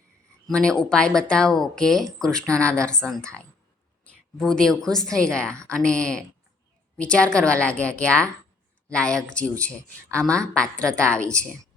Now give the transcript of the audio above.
મને ઉપાય બતાવો કે કૃષ્ણના દર્શન થાય. ભૂદેવ ખુશ થઈ ગયા અને વિચાર કરવા લાગ્યા કે આ લાયક જીવ છે, આમાં પાત્રતા આવી છે.